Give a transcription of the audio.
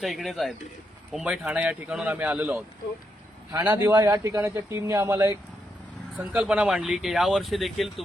इकडेच आहेत. मुंबई ठाणा या ठिकाणून आम्ही आलेलो आहोत. ठाणा दिवा या ठिकाणाच्या टीमने आम्हाला एक संकल्पना मांडली की यावर्षी देखील.